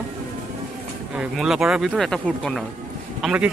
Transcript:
মোল্লাপাড়ার ভিতর একটা food corner. আমরা কি